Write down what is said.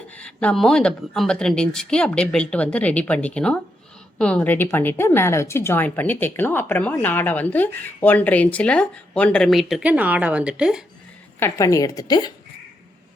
நம்ம இந்த 52 இன்ச்சுக்கு அப்படியே பெல்ட் வந்து ரெடி பண்ணிக்கணும். ரெடி பண்ணிவிட்டு மேலே வச்சு ஜாயின் பண்ணி தைக்கணும். அப்புறமா நாடை வந்து 1.5 இன்ச்சில் 1.5 மீட்டருக்கு நாடை வந்துட்டு கட் பண்ணி எடுத்துகிட்டு.